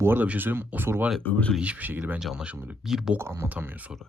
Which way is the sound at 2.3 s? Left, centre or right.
Right.